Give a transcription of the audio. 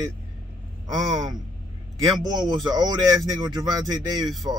Gamboa was the old ass nigga when Gervonta Davis fought.